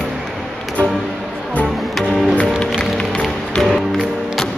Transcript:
超喷。